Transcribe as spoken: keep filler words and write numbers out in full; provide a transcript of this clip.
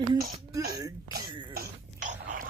Thank you.